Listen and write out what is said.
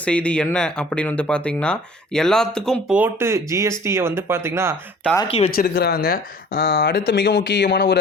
செய்தி என்ன அப்படின்னு வந்து பார்த்தீங்கன்னா, எல்லாத்துக்கும் போட்டு ஜிஎஸ்டியை வந்து பார்த்தீங்கன்னா தாக்கி வச்சிருக்கிறாங்க. அடுத்த மிக முக்கியமான ஒரு